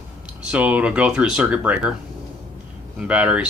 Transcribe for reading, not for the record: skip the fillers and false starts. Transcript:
So it'll go through a circuit breaker, and the battery